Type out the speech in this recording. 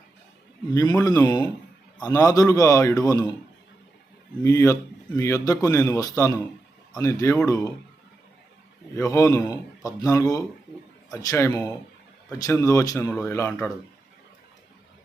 మిమ్ములను అనాథులుగా ఇడువను, మీ యొద్దకు నేను వస్తాను అని దేవుడు యోహాను 14 అధ్యాయము 18వ వచనంలో ఇలా అంటాడు.